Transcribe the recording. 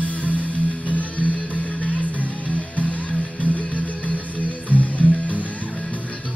(no speech)